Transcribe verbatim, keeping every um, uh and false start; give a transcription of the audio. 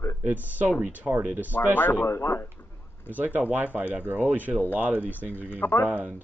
It's so retarded, especially... Wireless what? It's like that Wi-Fi adapter. Holy shit, a lot of these things are getting banned.